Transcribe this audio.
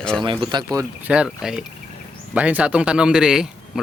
So, may buntag po, sir, kay bahin sa atong tanom diri.